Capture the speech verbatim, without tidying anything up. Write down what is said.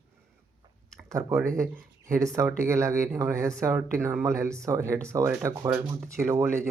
তারপরে হেড শাওয়ারটিকে লাগিয়ে নেওয়া। হেড শাওয়ারটি normal head shower, এটা ঘরের মধ্যে ছিল বলে।